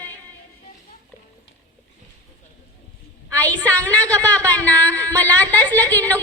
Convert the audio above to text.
आई, सांग ना ग बाबांना, मला आताच लगीन नको.